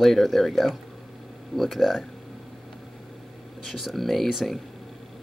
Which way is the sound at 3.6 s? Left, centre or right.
Centre.